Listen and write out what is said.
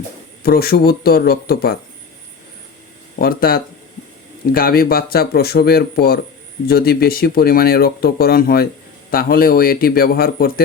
প্রসবোত্তর রক্তপাত, অর্থাৎ গাভী বাচ্চা প্রসবের পর যদি বেশি পরিমাণে রক্তক্ষরণ হয় তাহলেও এটি ব্যবহার করতে।